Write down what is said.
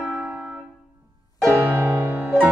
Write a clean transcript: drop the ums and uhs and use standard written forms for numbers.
(no speech)